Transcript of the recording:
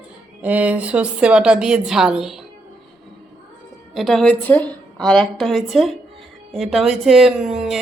সর্ষে বাটা দিয়ে ঝাল, এটা হয়েছে। আর একটা হয়েছে, এটা হয়েছে।